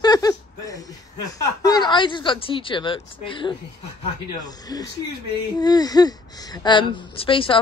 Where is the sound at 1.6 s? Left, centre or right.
Centre.